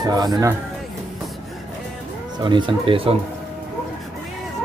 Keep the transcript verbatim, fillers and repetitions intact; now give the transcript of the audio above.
Sa ano na, sa Unisan, Quezon.